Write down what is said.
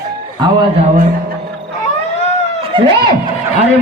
आवाज आवाज. ए, अरे.